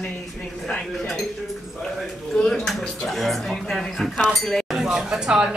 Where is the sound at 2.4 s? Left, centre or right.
Centre.